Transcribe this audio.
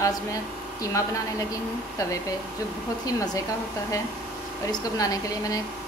आज मैं कीमा बनाने लगी हूँ तवे पे, जो बहुत ही मज़े का होता है। और इसको बनाने के लिए मैंने